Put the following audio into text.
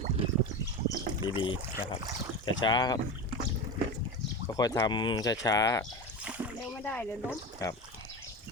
ดีๆนะครับช้าๆครับค่อยๆทำช้า เร็วไม่ได้เดี๋ยวล้ม ๆครับ